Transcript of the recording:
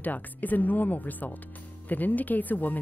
Ducts is a normal result that indicates a woman.